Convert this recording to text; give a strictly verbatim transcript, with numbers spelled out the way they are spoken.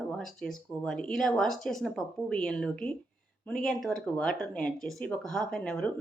Wash చేసుకోవాలి. ఇలా wash చేసిన పప్పు బియ్యంలోకి మునిగేంత వరకు వాటర్ని యాడ్ చేసి ఒక half an hour.